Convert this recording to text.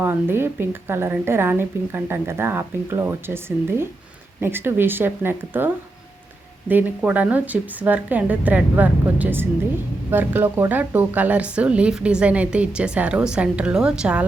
బాగుంది. Pink colour అంటే రాణి pink అంటాం కదా, ఆ పింక్లో వచ్చేసింది. Next V shape నెక్తో దీనికి కూడాను chips work and thread work వచ్చేసింది. వర్క్లో కూడా 2 colours leaf design అయితే ఇచ్చేసారు సెంటర్లో. చాలా.